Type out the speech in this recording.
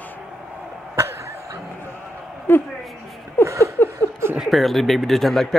Apparently, baby does not like